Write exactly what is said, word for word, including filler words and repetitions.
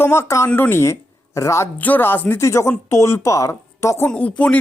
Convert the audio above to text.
কাণ্ড নিয়ে রাজ্য রাজনীতি যখন তোলপাড়, তখন উপনির্বাচন।